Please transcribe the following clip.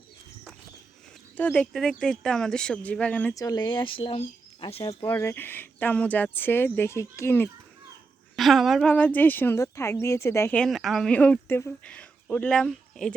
তো দেখতে দেখতে তো আমাদের সবজি বাগানে চলে আসলাম। আসার পর তামু যাচ্ছে, দেখি কি আমার বাবা যে সুন্দর থাক দিয়েছে দেখেন, আমিও উঠলাম। এই।